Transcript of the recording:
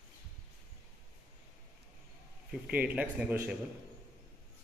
58 lakhs negotiable.